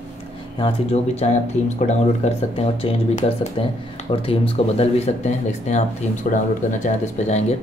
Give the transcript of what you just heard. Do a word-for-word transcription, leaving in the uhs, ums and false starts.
यहाँ से जो भी चाहें आप थीम्स को डाउनलोड कर सकते हैं और चेंज भी कर सकते हैं और थीम्स को बदल भी सकते हैं। देखते हैं आप थीम्स को डाउनलोड करना चाहें तो इस पर जाएंगे।